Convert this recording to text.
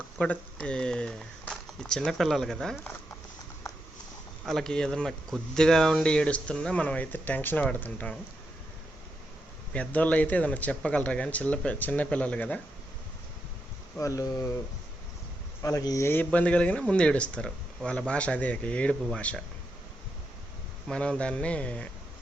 కూడా ఈ చిన్నపిల్లలు కదా, వాళ్ళకి ఏదన్నా కొద్దిగా ఉండి ఏడుస్తున్నా మనం అయితే టెన్షన్ పడుతుంటాం. పెద్దోళ్ళు అయితే ఏదన్నా చెప్పగలరు కానీ చిన్నపిల్లలు కదా, వాళ్ళకి ఏ ఇబ్బంది కలిగినా ముందు ఏడుస్తారు. వాళ్ళ భాష అదే, ఏడుపు భాష. మనం దాన్ని.